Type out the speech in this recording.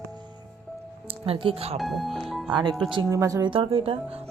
আর কি খাবো। আর একটু চিংড়ি মাছের এই তরকারিটা।